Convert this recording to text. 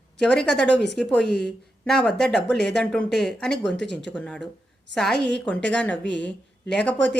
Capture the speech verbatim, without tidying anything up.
చివరికతడు విసిగిపోయి నా వద్ద డబ్బు లేదంటుంటే అని గొంతు చించుకున్నాడు. సాయి కొంటెగా నవ్వి, లేకపోతే.